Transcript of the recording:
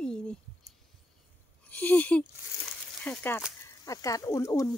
นี่ อากาศอุ่นๆ